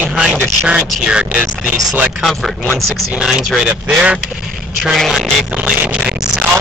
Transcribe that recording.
Behind Assurant here is the Select Comfort. 169's right up there. Turning on Nathan Lane, heading south.